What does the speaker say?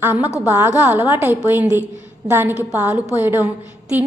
అమ్మకు బాగా అలవాటైపోయింది. దానికి పాలు పోయడం, తిండి.